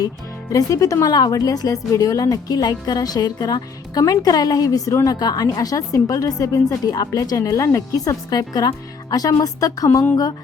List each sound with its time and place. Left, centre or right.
0.5 s a woman's voice: left